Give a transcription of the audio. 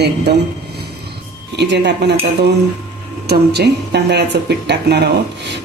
एकदम. इथे आपण आता 2 चमचे तांदळाचं पीठ टाकणार आहोत.